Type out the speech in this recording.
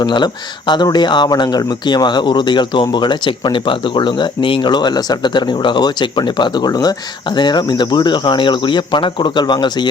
சொன்னாலும் அதனுடைய ஆவணங்கள், முக்கியமாக உறுதிகள், தோம்புகளை செக் பண்ணி பார்த்துக்கொள்ளுங்க. நீங்களோ அல்ல சட்டத்தரணி ஊடாகவோ செக் பண்ணி பார்த்துக்கொள்ளுங்க. அதே நேரம் இந்த வீடுகள் காணிகளுக்குரிய பண கொடுக்கல் வாங்கல் செய்ய.